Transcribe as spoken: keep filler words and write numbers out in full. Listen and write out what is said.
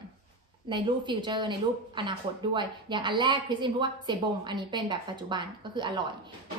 ในรูป future ในรูปอนาคตด้วย อย่างอันแรกคริสตินพูดว่า c'est bon อันนี้เป็นแบบปัจจุบันก็คืออร่อย